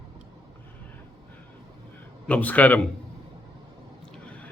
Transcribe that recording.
നമസ്കാരം.